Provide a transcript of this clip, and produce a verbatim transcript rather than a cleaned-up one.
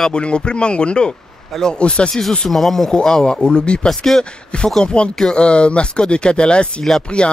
Bolingo Prima Ngondo. Alors, osasi susu mama moko awa olobi, parce que il faut comprendre que euh, Mascotte de Catalas, il a pris un.